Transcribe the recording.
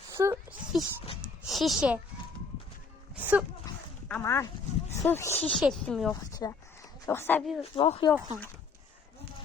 Su şişe. Su aman su şişesi mi yoksa? Yoksa bir bok yok mu?